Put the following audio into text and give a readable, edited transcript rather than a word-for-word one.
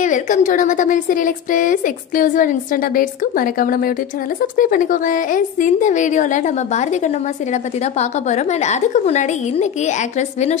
Welcome to நம்ம Tamil serial express. Exclusive and instant அப்டேட்ஸ்க்கு மறக்காம நம்ம யூடியூப் சேனலை சப்ஸ்கிரைப் பண்ணிக்கோங்க. எஸ், இந்த வீடியோவில் நம்ம பாரதி கண்ணம்மா சீரியலை பற்றி தான் பார்க்க போகிறோம். அண்ட் அதுக்கு முன்னாடி இன்னைக்கு ஆக்ட்ரஸ் வினு.